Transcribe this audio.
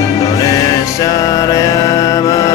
Indonesia Raya.